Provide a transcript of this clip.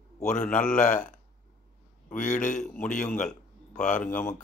ஒரு நல்ல வீடு முடியுங்கள். பாருங்க.